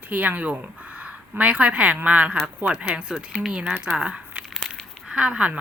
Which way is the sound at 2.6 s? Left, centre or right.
Centre.